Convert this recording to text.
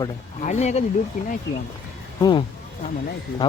પડે. હાલને એકાદી ડૂબકી નાખી આમ. હું? આમાં નાખી.